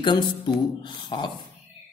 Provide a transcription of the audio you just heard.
Becomes 2 half.